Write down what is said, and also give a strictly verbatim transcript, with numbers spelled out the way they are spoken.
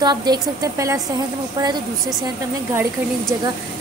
तो आप देख सकते हैं पहला सहन हम ऊपर आए तो दूसरे सहन पे हमने गाड़ी खड़ने की जगह।